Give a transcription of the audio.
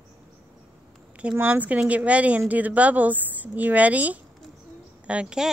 Okay, Mom's going to get ready and do the bubbles. You ready? Okay.